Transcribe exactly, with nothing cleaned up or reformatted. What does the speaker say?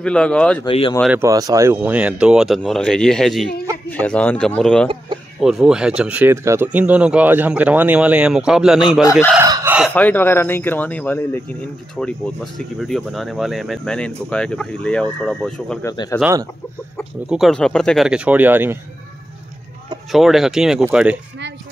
Vlog आज भाई हमारे पास आए हुए हैं दो अदद मुर्गे। ये है जी फैज़ान का मुर्गा और वो है जमशेद का। तो इन दोनों का आज हम करवाने वाले हैं मुकाबला नहीं, बल्कि तो फाइट वगैरह नहीं करवाने वाले, लेकिन इनकी थोड़ी बहुत मस्ती की वीडियो बनाने वाले हैं। मैं, मैंने इनको कहा है कि भाई ले आओ, थोड़ा बहुत शुगल करते हैं। फैज़ान कुकड़ थोड़ा परते करके छोड़ यार, में छोड़ देखा की में कुकड़े।